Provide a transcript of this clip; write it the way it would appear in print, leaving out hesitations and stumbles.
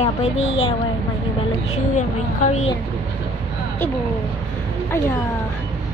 Baby, and wearing my new Ballet shoe and wearing curry and Ibu, ayah.